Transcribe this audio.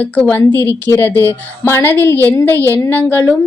வந்திருக்கிறது. மனதில் எந்த எண்ணங்களும்.